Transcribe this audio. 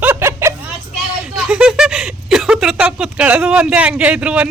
ಇವ್ರ ತಾವ್ ಕುತ್ಕೊಳ್ಳೋದು ಒಂದೇ, ಹಂಗೆ ಇದ್ರು ಒಂದೇ.